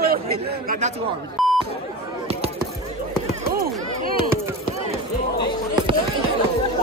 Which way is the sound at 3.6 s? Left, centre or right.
Right.